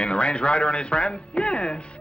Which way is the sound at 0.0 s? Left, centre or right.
Left.